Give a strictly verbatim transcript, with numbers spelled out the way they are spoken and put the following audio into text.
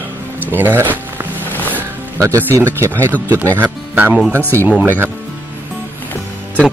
นี่นะฮะ เราจะซีลตะเข็บให้ทุกจุดนะครับ ตามมุมทั้งสี่มุมเลยครับ ซึ่ง